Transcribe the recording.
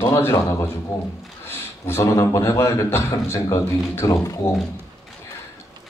떠나질 않아가지고 우선은 한번 해봐야겠다는 생각이 들었고.